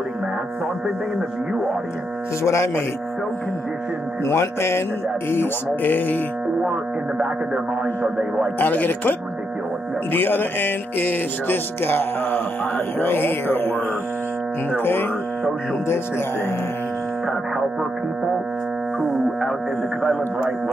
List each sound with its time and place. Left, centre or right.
2.4 s speech: left
4.2 s mantra: left
5.3 s speech: left
6.6 s music: centre
8.5 s speech: left
10.1 s speech: left
14.7 s mantra: left